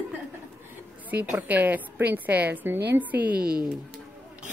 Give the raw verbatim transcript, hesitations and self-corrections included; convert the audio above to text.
Sí, porque es Princess Nancy.